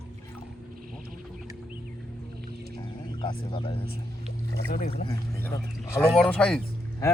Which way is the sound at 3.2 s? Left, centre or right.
Centre.